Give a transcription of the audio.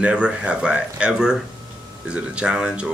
Never have I ever. Is it a challenge or